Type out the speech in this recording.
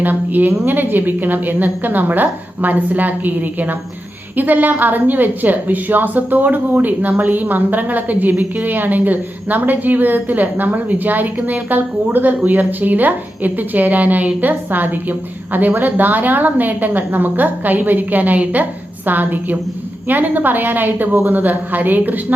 എങ്ങനെ ജപിക്കണം എന്നൊക്കെ നമ്മൾ മനസ്സിലാക്കിയിരിക്കണം. ഇതെല്ലാം അറിഞ്ഞു വെച്ച് വിശ്വാസത്തോടു കൂടി നമ്മൾ ഈ മന്ത്രങ്ങളൊക്കെ ജപിക്കുകയാണെങ്കിൽ നമ്മുടെ ജീവിതത്തിൽ നമ്മൾ വിചാരിക്കുന്നതിനേക്കാൾ കൂടുതൽ ഉയർച്ചയിൽ എത്തിച്ചേരാനായിട്ട് സാധിക്കും. അതേപോലെ ധാരാളം നേട്ടങ്ങൾ നമുക്ക് കൈവരിക്കാനായിട്ട് സാധിക്കും. ഞാനിന്ന് പറയാനായിട്ട് പോകുന്നത് ഹരേ കൃഷ്ണ.